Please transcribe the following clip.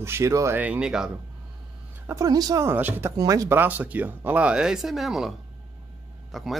O cheiro é inegável. Ah, falando nisso, ó, acho que tá com mais braço aqui, ó. Olha lá, é isso aí mesmo, ó lá. Tá com mais.